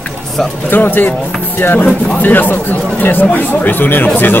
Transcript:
Tog de till fjärde, fyra stocks, tre stocks. Vi tog ner dem på sista.